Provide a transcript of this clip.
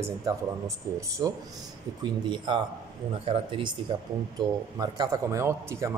Presentato l'anno scorso e quindi ha una caratteristica appunto marcata come ottica, ma